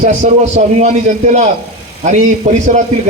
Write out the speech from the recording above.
सर्व स्वाभिमानी जनतेला आणि परिसरातील.